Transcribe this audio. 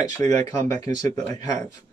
Actually, they come back and said that they have.